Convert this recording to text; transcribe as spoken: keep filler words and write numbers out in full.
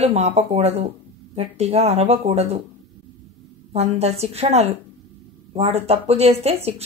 మాపకూడదు, గట్టిగా అరవకూడదు. వంద శిక్షణలు. వాడు తప్పు చేస్తే శిక్ష.